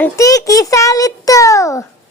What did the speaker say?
Aunty কি চালিত?